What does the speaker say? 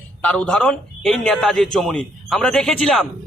তার উদাহরণ এই নেতাজি চৌমুহনী। আমরা দেখেছিলাম।